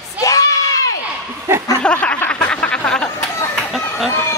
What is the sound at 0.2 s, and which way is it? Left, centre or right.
Crowd, left.